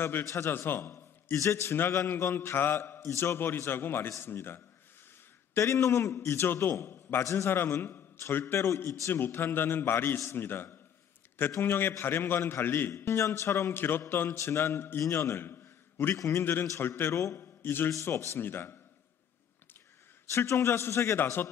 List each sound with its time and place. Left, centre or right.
0.2 s a man's voice: left
0.5 s a man's voice: left
1.3 s speech: left
3.3 s a man's voice: left
5.6 s speech: left
6.7 s a man's voice: left
9.1 s a man's voice: left
10.1 s speech: left
10.4 s a man's voice: left
12.9 s speech: left
15.0 s speech: left
17.4 s a man's voice: left
20.2 s speech: left
21.2 s a man's voice: left